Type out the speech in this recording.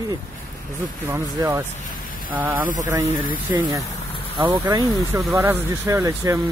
Зубки вам сделать, ну, по крайней мере, лечение. А в Украине еще в два раза дешевле, чем